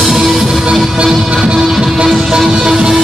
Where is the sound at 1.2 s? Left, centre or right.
Right.